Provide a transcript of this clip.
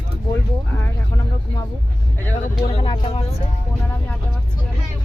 বলবো। আর এখন আমরা ঘুমাবো। দেখো বোন এখানে আড্ডা মারছে, বোন আর আমি আড্ডা মারছি।